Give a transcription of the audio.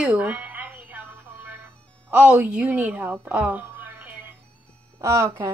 You. I need help with homework. Oh, you need help. Oh. Oh, okay.